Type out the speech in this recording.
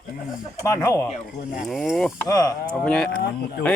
บ้านเฮาอ่ะ โอ้ เออ เอาพ่อใหญ่